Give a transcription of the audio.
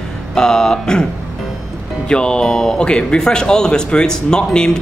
Refresh all of your spirits not named